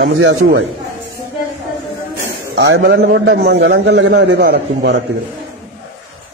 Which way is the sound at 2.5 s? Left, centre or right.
Right.